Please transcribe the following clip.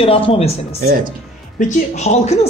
Yaratma meselesi. Evet. Peki halkı nasıl